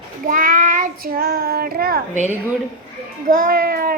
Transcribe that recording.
ગાજર. Very good.